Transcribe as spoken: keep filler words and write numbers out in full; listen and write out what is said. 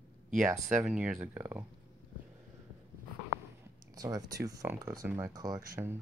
Yeah, seven years ago. So I have two Funkos in my collection.